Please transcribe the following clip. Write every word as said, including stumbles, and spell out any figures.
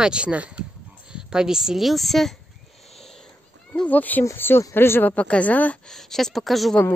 Смачно повеселился. Ну, в общем, все, рыжего показала. Сейчас покажу вам.